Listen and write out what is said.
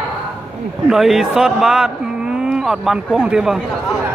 ដីសុតបាទអត់បានពងទេបាទ។